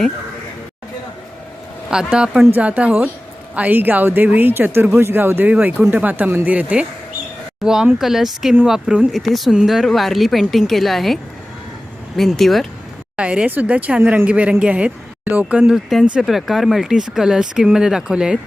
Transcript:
आता आपण जात आहोत आई गावदेवी चतुर्भुज गावदेवी वैकुंठ माता मंदिर येथे. Warm colour scheme वापरून इथे सुंदर वारली पेंटिंग केलं आहे भिंतीवर. पायऱ्यासुद्धा छान रंगीबेरंगी आहेत. लोकनृत्यांचे प्रकार मल्टी कलर स्कीममध्ये दाखवले आहेत.